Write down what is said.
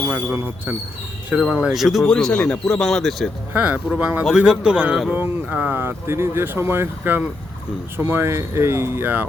একজন হচ্ছেন শেরে বাংলা এ কে ফজলুল শুধু বরিশালই না, পুরো বাংলাদেশের। হ্যাঁ, পুরো বাংলাদেশ অবিভক্ত বাংলার। এবং তিনি যে সময়কার সময় এই